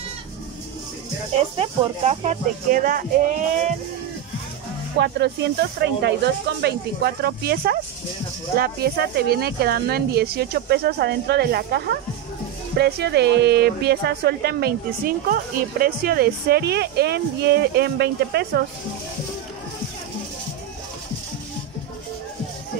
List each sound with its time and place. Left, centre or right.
1.3 s speech: right
4.9 s speech: right